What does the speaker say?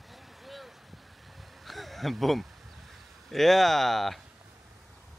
Boom. Yeah.